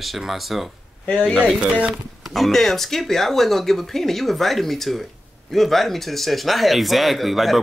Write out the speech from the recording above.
Shit myself. Hell yeah, you damn Skippy. I wasn't gonna give a penny. You invited me to it. You invited me to the session. I had fun, though. Like, bro,